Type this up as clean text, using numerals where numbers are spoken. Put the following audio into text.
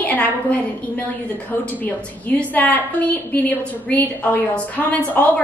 And I will go ahead and email you the code to be able to use that. Me being able to read all y'all's comments, all of our